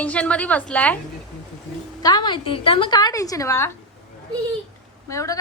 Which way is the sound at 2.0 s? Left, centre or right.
Centre.